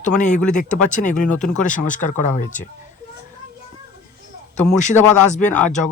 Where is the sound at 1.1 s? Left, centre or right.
Left.